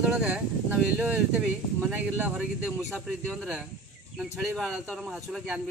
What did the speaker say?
ಒಳಗೆ ನಾವು ಎಲ್ಲೋ ಇರ್ತೀವಿ, ಮನ್ಯಾಗಿಲ್ಲ ಹೊರಗಿದ್ದೇವೆ, ಮುಸಾಫ್ರಿ ಇದ್ದೇವೆ ಅಂದ್ರೆ ನಮ್ಮ ಚಳಿ ಭಾಳ ಆಗ್ತಾವ, ನಮ್ಗೆ ಹಚ್ಕೊಳಕ್ಕೆ ಏನ್.